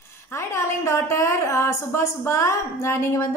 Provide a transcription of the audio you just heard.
Hi darling daughter Subha, நீங்கள் வந்து.